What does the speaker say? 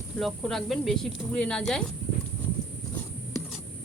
লক্ষ্য রাখবেন বেশি পুড়ে না যায়।